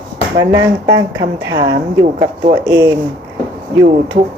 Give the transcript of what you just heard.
มานั่งตั้งคำถามอยู่กับตัวเอง อยู่ทุก